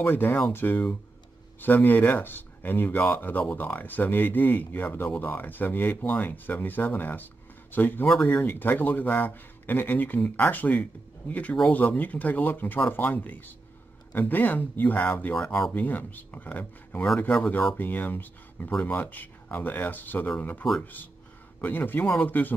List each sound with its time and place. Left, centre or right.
0.0 s speech: left
15.3 s speech: centre
15.7 s a man's voice: left